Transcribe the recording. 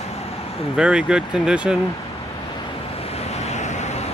In very good condition.